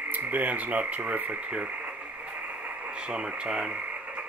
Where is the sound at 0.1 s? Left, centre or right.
Right.